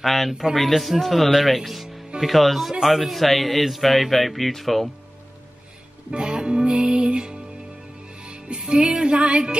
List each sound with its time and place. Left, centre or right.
0.0 s speech: centre
6.1 s music: right